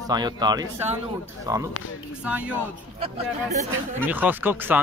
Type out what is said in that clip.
27 տարի։ 28։ 28։ 27։ Մի խոսքով 20։